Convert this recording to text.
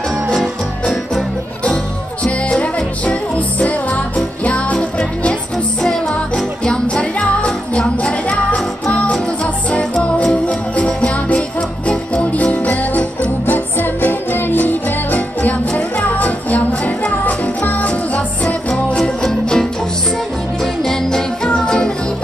Včera večer u sela, já to prvně zkusila, jam tady dá, mám to za sebou. Nějaký chlap mě políbil, vůbec se mi nelíbil, jam tady dá, mám to za sebou. Už se nikdy nenechám líbit.